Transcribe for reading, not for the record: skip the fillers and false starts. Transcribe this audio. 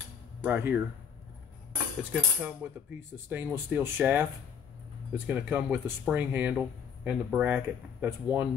right here. It's going to come with a piece of stainless steel shaft. It's going to come with a spring handle and the bracket. That's one.